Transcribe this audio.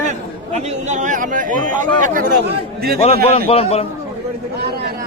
আমি উনার হয় আমরা একটা কথা বলি। বলেন বলেন বলেন বলেন।